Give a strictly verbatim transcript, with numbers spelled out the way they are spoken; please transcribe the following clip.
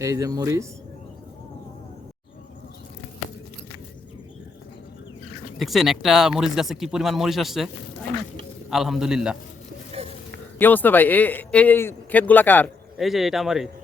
এই যে মরিচ দেখছেন, একটা মরিচ গাছে কি পরিমাণ মরিচ আসছে, আলহামদুলিল্লাহ। কি অবস্থা ভাই, এই এই এই ক্ষেতগুলা কার? এই যে এটা আমারই।